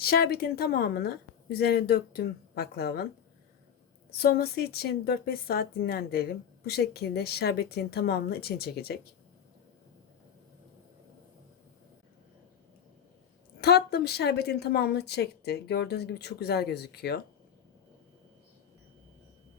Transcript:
Şerbetin tamamını üzerine döktüm baklavamın. Soğuması için 4-5 saat dinlendirelim. Bu şekilde şerbetin tamamını içine çekecek. Tatlım şerbetin tamamını çekti. Gördüğünüz gibi çok güzel gözüküyor.